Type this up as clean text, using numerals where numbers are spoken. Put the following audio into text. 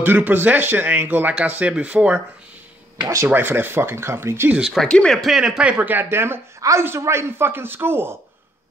Do the possession angle, like I said before. I should write for that fucking company. Jesus Christ. Give me a pen and paper, goddammit. I used to write in fucking school.